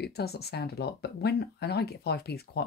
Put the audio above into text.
It doesn't sound a lot, but and I get 5p's quite